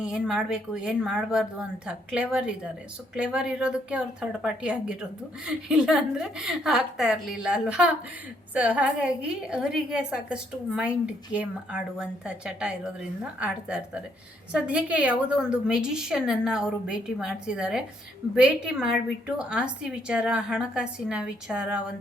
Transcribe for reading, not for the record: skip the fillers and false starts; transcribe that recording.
ಏನು ಮಾಡಬೇಕು, ಏನು ಮಾಡಬಾರ್ದು ಅಂತ ಕ್ಲೆವರ್ ಇದ್ದಾರೆ. ಸೊ ಕ್ಲೆವರ್ ಇರೋದಕ್ಕೆ ಅವ್ರು ಥರ್ಡ್ ಪಾರ್ಟಿ ಆಗಿರೋದು, ಇಲ್ಲಾಂದರೆ ಆಗ್ತಾ ಇರಲಿಲ್ಲ ಅಲ್ವಾ? ಸೊ ಹಾಗಾಗಿ ಅವರಿಗೆ ಸಾಕಷ್ಟು ಮೈಂಡ್ ಗೇಮ್ ಆಡುವಂಥ ಚಟ ಇರೋದ್ರಿಂದ ಆಡ್ತಾ ಇರ್ತಾರೆ. ಸದ್ಯಕ್ಕೆ ಯಾವುದೋ ಒಂದು ಮೆಜಿಷಿಯನನ್ನು ಅವರು ಭೇಟಿ ಮಾಡ್ತಿದ್ದಾರೆ. ಭೇಟಿ ಮಾಡಿಬಿಟ್ಟು ಆಸ್ತಿ ವಿಚಾರ, ಹಣಕಾಸಿನ ವಿಚಾರ ಒಂದು.